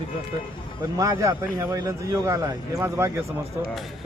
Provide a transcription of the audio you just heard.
असतं, पण माझ्या हाताने ह्या बैलांचा योग आला हे माझं भाग्य समजतो.